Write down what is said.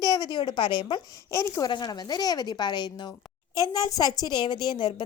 രേവതിയോട് പറയുമ്പോൾ എനിക്ക് ഉറങ്ങണമെന്ന് രേവതി പറയുന്നു. എന്നാൽ സച്ചി രേവതിയെ